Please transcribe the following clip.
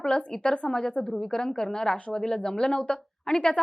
plus इतर समाजाचं ध्रुवीकरण करणं राष्ट्रवादीला जमलं नव्हतं आणि त्याचा